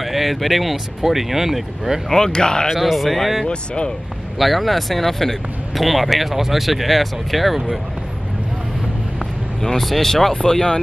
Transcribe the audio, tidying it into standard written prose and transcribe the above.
Ass, but they won't support a young nigga, bro. Oh God, You know what I'm saying? Like, what's up? Like, I'm not saying I'm finna pull my pants off, start shaking ass on camera, but you know what I'm saying? Show out for young.